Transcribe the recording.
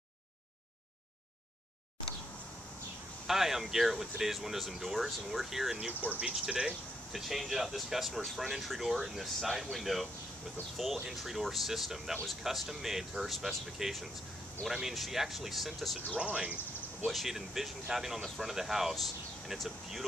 Hi, I'm Garrett with today's Windows and Doors, and we're here in Newport Beach today to change out this customer's front entry door and this side window with a full entry door system that was custom made to her specifications. And what I mean, she actually sent us a drawing of what she had envisioned having on the front of the house, and it's a beautiful